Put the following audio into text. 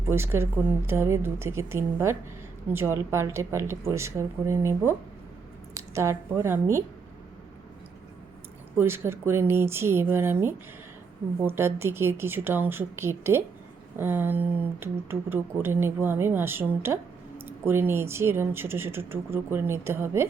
পরিষ্কার করে নিতে হবে। 2 থেকে 3 বার জল পাল্টে পাল্টে পরিষ্কার করে নেব। তারপর আমি পরিষ্কার করে নিয়েছি। এবার আমি বোটার দিকে কিছুটা অংশ কেটে দু টুকরো করে নেব। আমি মাশরুমটা করে নিয়েছি, এরকম ছোটো ছোটো টুকরো করে নিতে হবে।